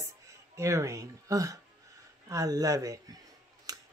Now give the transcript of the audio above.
Earring. Oh, I love it.